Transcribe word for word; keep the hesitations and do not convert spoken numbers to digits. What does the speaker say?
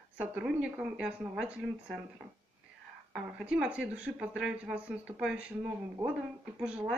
Сотрудникам и основателям центра. Хотим от всей души поздравить вас с наступающим Новым годом и пожелать.